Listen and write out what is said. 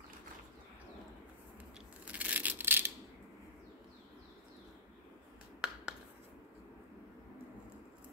(no speech)